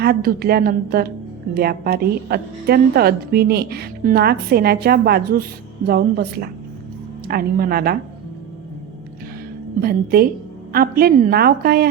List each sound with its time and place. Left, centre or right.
0.0 s a woman's voice: right
9.8 s a woman's voice: right